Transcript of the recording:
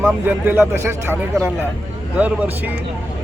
तमाम जनतेला तसेच ठाणेकरांना दरवर्षी.